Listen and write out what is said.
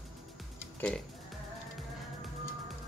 Oke.